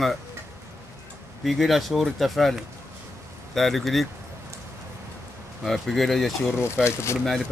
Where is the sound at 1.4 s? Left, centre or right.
Centre.